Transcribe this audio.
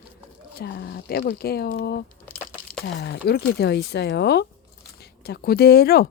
자, 빼볼게요. 자, 이렇게 되어 있어요. 자, 그대로.